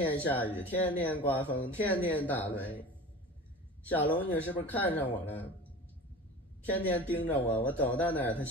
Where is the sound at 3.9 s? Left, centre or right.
Centre.